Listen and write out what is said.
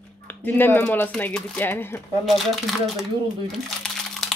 Dinlenme molasına girdik yani. Vallahi zaten biraz da yorulduydum.